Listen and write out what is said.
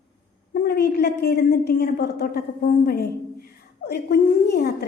നമ്മൾ വീട്ടിലൊക്കെ ഇരുന്നിട്ടിങ്ങനെ പുറത്തോട്ടൊക്കെ പോകുമ്പോഴേ ഒരു കുഞ്ഞു യാത്ര.